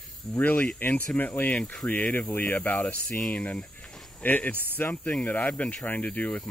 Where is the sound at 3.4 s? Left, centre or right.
Left.